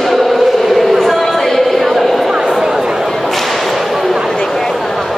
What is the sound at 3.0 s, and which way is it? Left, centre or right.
Whip, centre.